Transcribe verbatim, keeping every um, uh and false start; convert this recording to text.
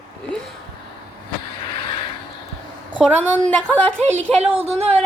Koronanın ne kadar tehlikeli olduğunu öğren.